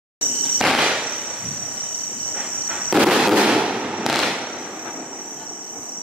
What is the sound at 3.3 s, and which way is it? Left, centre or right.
Fireworks, right.